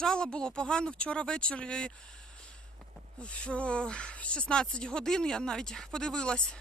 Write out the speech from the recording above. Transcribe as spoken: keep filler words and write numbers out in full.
Було погано вчора ввечері в шістнадцять годин, я навіть подивилась.